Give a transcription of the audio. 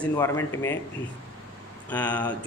Environment में।